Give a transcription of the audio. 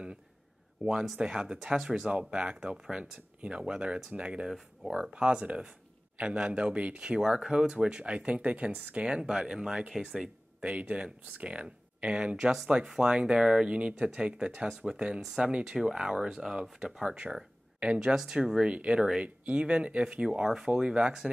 And once they have the test result back, they'll print, whether it's negative or positive. And then there'll be QR codes, which I think they can scan, but in my case, they didn't scan. And just like flying there, you need to take the test within 72 hours of departure. And just to reiterate, even if you are fully vaccinated,